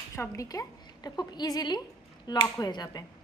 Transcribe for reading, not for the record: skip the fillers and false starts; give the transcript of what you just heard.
সব দিকে এটা খুব ইজিলি লক হয়ে যাবে।